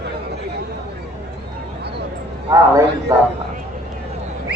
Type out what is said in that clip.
Line.